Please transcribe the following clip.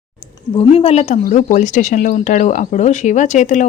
భూమి వాళ్ళ తమ్ముడు పోలీస్ స్టేషన్లో ఉంటాడు. అప్పుడు శివ చేతిలో